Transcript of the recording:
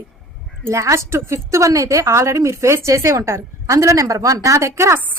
Last fifth one అయితే already మీరు face చేసే ఉంటారు. అందులో నెంబర్ 1, నా దగ్గర.